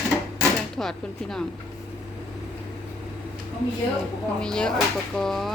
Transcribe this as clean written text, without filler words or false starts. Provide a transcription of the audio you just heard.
เครื่องทอดพุ่นพี่น้อง เขามีเยอะ เขามีเยอะอุปกร